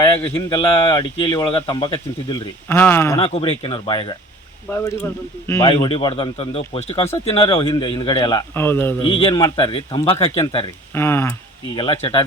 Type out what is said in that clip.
ಬಾಯಾಗ ಹಿಂದೆಲ್ಲ ಅಡಿಕೆಯಲ್ಲಿ ಒಳಗ ತಂಬಾಕ ತಿಂತಿದ್ದಿಲ್ರಿ. ಒಣ ಕೊಬ್ಬರಿ ಹಾಕ್ಯನಾರ ಬಾಯಾಗ, ಬಾಯಿ ಹೊಡಿಬಾರ್ದು ಅಂತಂದು ಪೌಷ್ಟಿಕಾಂಶ ತಿನ್ನೋರಿ ಅವು ಹಿಂದೆ ಹಿಂದ್ಗಡೆ ಎಲ್ಲ. ಹೌದೌದು. ಈಗೇನ್ ಮಾಡ್ತಾರ್ರಿ, ತಂಬಾಕ್ ಹಾಕ್ಯಂತಾರ್ರಿ. ಈಗೆಲ್ಲ ಚಟ.